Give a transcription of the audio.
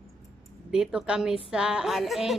Dito kami sa Al Ain.